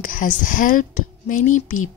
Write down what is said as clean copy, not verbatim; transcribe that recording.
Has helped many people.